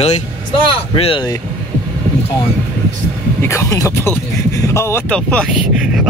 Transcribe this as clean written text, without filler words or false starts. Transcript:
Really? Stop! Really? I'm calling the police. You calling the police? Yeah. Oh, what the fuck?